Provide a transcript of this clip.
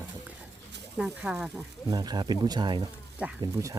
นาคาค่ะ นาคาเป็นผู้ชายเนาะ จ้ะ เป็นผู้ชาย